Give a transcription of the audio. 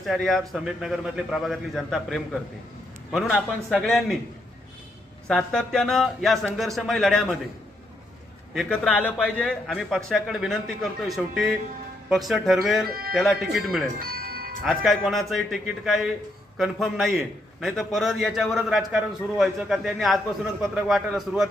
या समेटनगरमधले प्रभागातली जनता प्रेम करते. म्हणून आपण सगळ्यांनी सातत्यानं या संघर्षमय लढ्यामध्ये एकत्र आलं पाहिजे. आम्ही पक्षाकडे विनंती करतोय, शेवटी पक्ष ठरवेल त्याला तिकीट मिळेल. आज काय कोणाचंही तिकीट काही कन्फर्म नाही आहे, नाही तर परत याच्यावरच राजकारण सुरू व्हायचं का त्यांनी आजपासूनच पत्रक वाटायला सुरुवात.